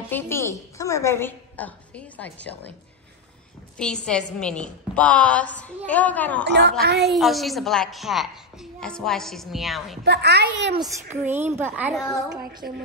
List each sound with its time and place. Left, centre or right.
0.1 s a woman's voice: centre
3.7 s a woman's voice: centre
6.4 s a woman's voice: right
7.1 s a woman's voice: centre
10.0 s a woman's voice: right
10.8 s a woman's voice: centre
12.6 s a woman's voice: right